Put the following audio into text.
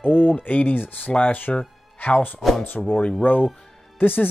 Old 80s slasher, House on Sorority Row. This is